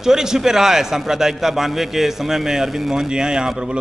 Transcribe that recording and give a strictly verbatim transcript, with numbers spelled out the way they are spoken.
चोरी छुपे रहा है। सांप्रदायिकता बानवे के समय में अरविंद मोहन जी हैं यहाँ पर, वो लोग।